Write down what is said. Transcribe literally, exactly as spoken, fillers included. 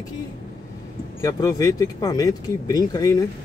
Que, que aproveita o equipamento, que brinca aí, né?